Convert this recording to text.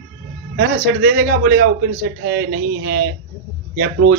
है ना। सेट दे देगा, बोलेगा ओपन सेट है नहीं है या क्लोज।